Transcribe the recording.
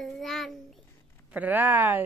Правильно.